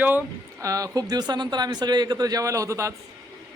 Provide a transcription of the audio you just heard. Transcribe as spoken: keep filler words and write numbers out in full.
अं, खूप दिवसानंतर आम्ही सगळे एकत्र जेवायला होतो आज.